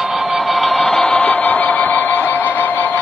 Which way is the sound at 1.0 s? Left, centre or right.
Left.